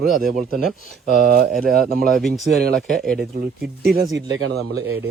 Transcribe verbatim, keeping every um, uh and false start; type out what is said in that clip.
അതേപോലെ തന്നെ ആ, എല്ലാ- നമ്മളെ വിങ്സ് കാര്യങ്ങളൊക്കെ ആഡ് ചെയ്തിട്ടുള്ള കിഡിലൻ സീറ്റിലേക്കാണ് നമ്മൾ ആഡ്.